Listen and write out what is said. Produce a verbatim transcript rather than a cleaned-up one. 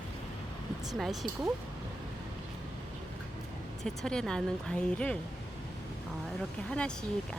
잊지 마시고 제철에 나는 과일을 어, 이렇게 하나씩.